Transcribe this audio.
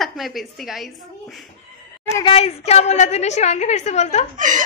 My बेइज्जती guys. Guys क्या बोला तूने शिवांगी, फिर से बोल तो।